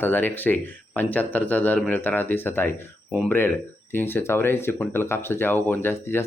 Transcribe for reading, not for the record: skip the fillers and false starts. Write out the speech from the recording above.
7175चा दर मिळताना दिसत आहे. उमरेड 384 क्विंटल कापसाची आवक होऊन जास्तीत जास्त.